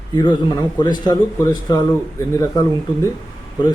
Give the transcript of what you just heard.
ఈరోజు మనం కొలెస్ట్రాల్ ఎన్ని రకాలు ఉంటుంది,